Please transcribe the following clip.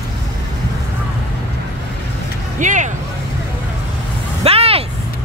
Yeah. Bang!